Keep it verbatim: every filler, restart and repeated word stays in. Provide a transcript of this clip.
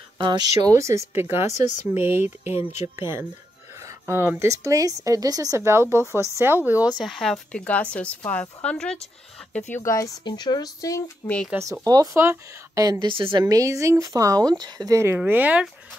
Uh, shows is Pegasus made in Japan. Um, this place, uh, this is available for sale. We also have Pegasus five hundred. If you guys interesting, make us offer. And this is amazing found, very rare.